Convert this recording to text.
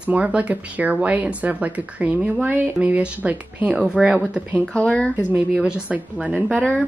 It's more of like a pure white instead of like a creamy white. Maybe I should like paint over it with the paint color because maybe it would just like blend in better.